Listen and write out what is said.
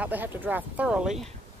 They have to dry thoroughly.